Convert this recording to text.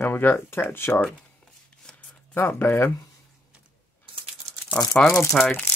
And we got Catshark. Not bad. Our final pack